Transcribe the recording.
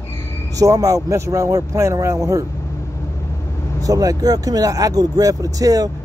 So I'm out messing around with her, playing around with her. So I'm like, girl, come here. I go to grab for the tail.